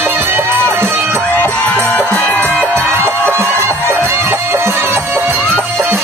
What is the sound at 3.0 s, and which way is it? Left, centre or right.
Music, right.